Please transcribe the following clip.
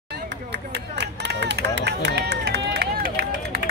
Go, go, go.